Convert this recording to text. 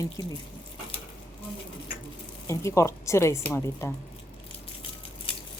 എനിക്ക് കുറച്ച് റൈസ് മതി കേട്ടോ.